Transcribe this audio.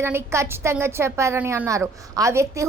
ఖచ్చితంగా చెప్పారని అన్నారు. ఆ వ్యక్తి.